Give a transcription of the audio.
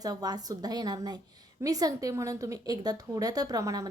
वाससुद्धा येणार नाही. मी सांगते म्हणून तुम्ही एकदा थोड्या तर प्रमाणामध्ये.